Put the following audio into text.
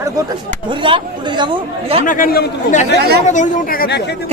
ধরি যা, উঠে যাবো। আমরা কেন যাবো? ধরি যাবো টাকা।